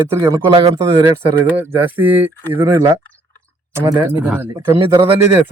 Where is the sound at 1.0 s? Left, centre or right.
Centre.